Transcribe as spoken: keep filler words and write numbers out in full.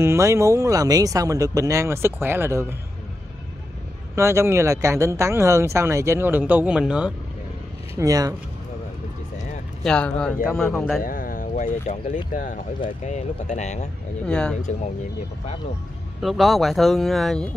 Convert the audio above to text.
Mới muốn là miễn sao mình được bình an là sức khỏe là được. Nó giống như là càng tinh tấn hơn sau này trên con đường tu của mình nữa. Dạ. Rồi, mình chia sẻ. Dạ rồi, cảm ơn Phong Định. Sẽ quay chọn cái clip đó, hỏi về cái lúc mà tai nạn á, những, dạ. những sự mầu nhiệm về Phật pháp luôn. Lúc đó Hoài Thương.